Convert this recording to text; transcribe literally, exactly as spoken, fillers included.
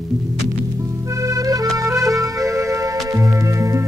(no speech)